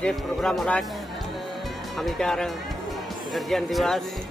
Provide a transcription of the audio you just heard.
ये प्रोग्राम होला हमिकार गार्जियन दिवस।